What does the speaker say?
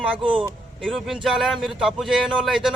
మాకు నిరూపించాలి. మీరు తప్పు చేయని వాళ్ళు అయితే.